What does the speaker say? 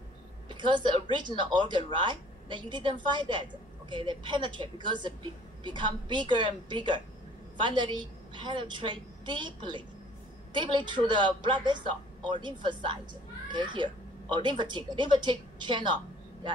Because the original organ, right? Then you didn't find that. Okay, they penetrate because it become bigger and bigger. Finally, penetrate deeply, deeply to the blood vessel or lymphocyte. Okay, here, or lymphatic channel. Yeah.